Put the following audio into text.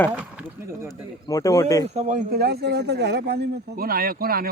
मोठे मोठे. सब इंतजार कर रहा था गहरा पानी में था. कोण आया, कोण आने?